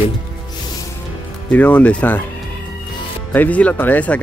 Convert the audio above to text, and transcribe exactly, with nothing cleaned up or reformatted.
Miren dónde está. Está difícil la tarea de sacar.